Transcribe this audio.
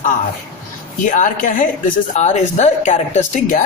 R. ये R क्या है? This is R is the characteristic gas.